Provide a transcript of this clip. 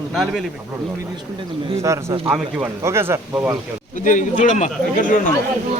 4000 sir sir. ఆమెకి ఇవ్వండి. Okay sir. బాబు, ఆమెకి ఇవ్వండి. చూడమ్మా, ఇక్కడ చూడమ్మా.